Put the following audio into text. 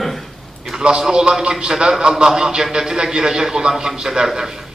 İhlaslı olan kimseler Allah'ın cennetine girecek olan kimselerdir.